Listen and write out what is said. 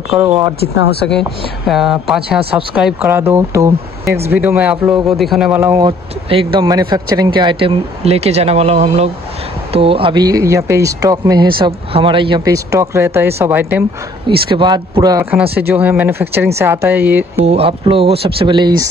करो और जितना हो सके 5000 सब्सक्राइब करा दो। तो नेक्स्ट वीडियो में आप लोगों को दिखाने वाला हूँ और एकदम मैन्युफैक्चरिंग के आइटम लेके जाने वाला हूँ हम लोग। तो अभी यहाँ पे स्टॉक में है सब, हमारा यहाँ पे स्टॉक रहता है सब आइटम। इसके बाद पूरा कारखाना से जो है मैन्युफैक्चरिंग से आता है ये। तो आप लोगों को सबसे पहले इस